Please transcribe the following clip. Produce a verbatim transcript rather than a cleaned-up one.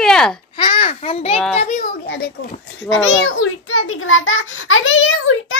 गया। हाँ, हंड्रेड का भी हो गया देखो। अरे ये उल्टा दिख रहा था। अरे ये उल्टा।